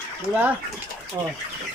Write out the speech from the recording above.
Di ba? Oh.